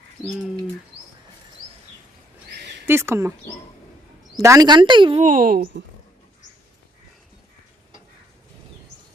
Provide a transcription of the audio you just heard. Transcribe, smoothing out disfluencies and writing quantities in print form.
తీసుకోమ్మా, దానికంటే ఇవ్వు.